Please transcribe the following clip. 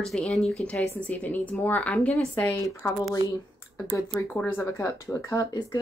Towards the end, you can taste and see if it needs more. I'm going to say probably a good 3/4 of a cup to a cup is good.